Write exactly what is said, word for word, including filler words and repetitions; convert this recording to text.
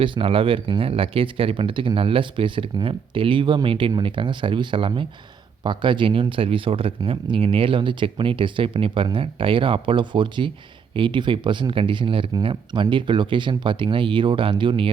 Space நல்லாவே இருக்குங்க. Luggage carry பண்ணுறதுக்கு நல்ல ஸ்பேஸ் இருக்குங்க. தெளிவாக மெயின்டைன் பண்ணியிருக்காங்க. சர்வீஸ் எல்லாமே பக்கா ஜென்யூன் சர்வீஸோடு இருக்குங்க. நீங்கள் நேரில் வந்து செக் பண்ணி டெஸ்ட் ட்ரைவ் பண்ணி பாருங்கள். டயரும் Apollo four G eighty five percent கண்டிஷனில் இருக்குங்க. வண்டி இருக்க லொக்கேஷன் பார்த்தீங்கன்னா ஈரோடு அந்தியூர் நியர்.